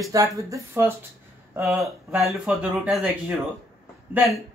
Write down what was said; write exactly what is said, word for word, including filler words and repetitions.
Start with the first uh, value for the root as x zero. Then.